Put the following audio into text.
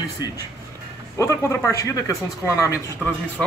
City. Outra contrapartida é a questão do escalonamento de transmissão.